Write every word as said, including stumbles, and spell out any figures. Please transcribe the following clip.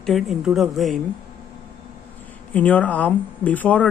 Into the vein in your arm before.